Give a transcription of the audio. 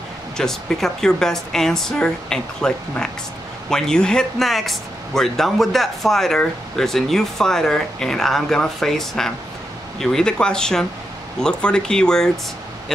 Just pick up your best answer and click next. When you hit next, we're done with that fighter. There's a new fighter and I'm gonna face him. You read the question, look for the keywords.